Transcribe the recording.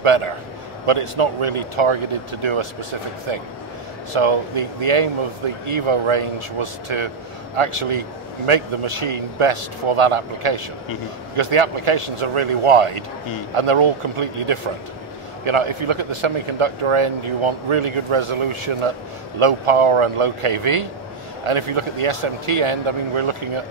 Better, but it's not really targeted to do a specific thing. So the aim of the Evo range was to actually make the machine best for that application, because the applications are really wide and they're all completely different. You know, if you look at the semiconductor end, you want really good resolution at low power and low kV. And if you look at the SMT end, I mean, we're looking at